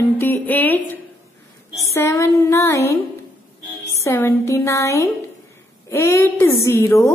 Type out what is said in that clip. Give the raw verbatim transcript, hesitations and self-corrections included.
Eight, seven nine, seventy nine, eight zero.